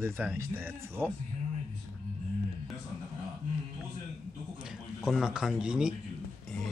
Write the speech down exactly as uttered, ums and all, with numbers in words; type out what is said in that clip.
デザインしたやつをこんな感じに、え